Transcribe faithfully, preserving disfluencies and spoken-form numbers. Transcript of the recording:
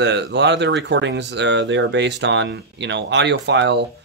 The, a lot of their recordings, uh, they are based on, you know, audiophile.